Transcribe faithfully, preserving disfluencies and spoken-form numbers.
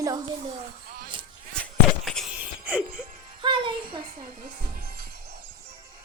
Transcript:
Angelo. Hala ilk başlardayız.